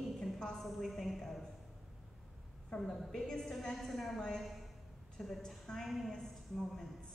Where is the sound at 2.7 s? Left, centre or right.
Centre.